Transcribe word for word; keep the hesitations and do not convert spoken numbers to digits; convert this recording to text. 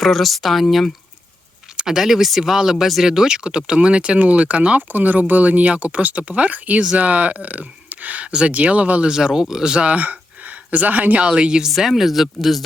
проростання. А далі висівали без рядочку, тобто ми натягнули канавку, не робили ніяку, просто поверх і за, заділували, зароб, за, заганяли її в землю з.